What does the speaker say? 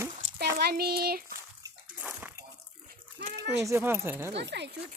แต่วันมี ไม่มีเสื้อผ้าใส่นะลูก ใส่ชุด